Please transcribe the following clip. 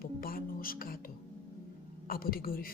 Από πάνω ως κάτω, από την κορυφή.